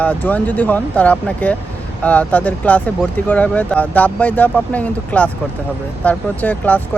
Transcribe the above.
Join যদি হন, তারা আপনাকে তাদের ক্লাসে ভর্তি করাবে। ধাপ বাই ধাপ আপনাকে কিন্তু ক্লাস করতে হবে। তারপর হচ্ছে ক্লাস।